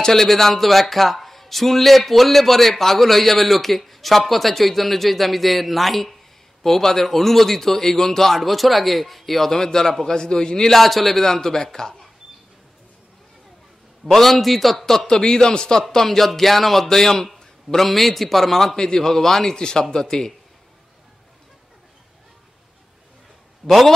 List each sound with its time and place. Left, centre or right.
0.1 s a man's voice: centre
9.5 s a man's voice: centre
10.7 s speech: centre
11.2 s a man's voice: centre
14.1 s speech: centre
14.9 s a man's voice: centre
17.7 s a man's voice: centre
18.8 s a man's voice: centre
23.6 s a man's voice: centre